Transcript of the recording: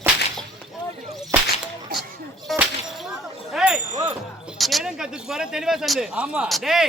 ஏய், தேனும் கத்துக்கு போற, தெளிவா சொல்லு. ஆமா. டேய்.